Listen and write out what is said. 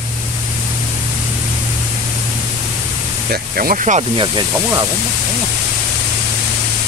É um achado, minha gente. Vamos lá, vamos lá, vamos lá.